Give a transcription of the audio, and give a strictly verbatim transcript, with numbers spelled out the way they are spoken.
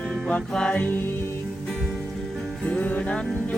กว่าใคร เธอนั้น